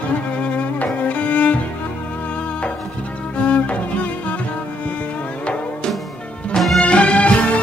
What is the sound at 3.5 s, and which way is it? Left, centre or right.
Music, left.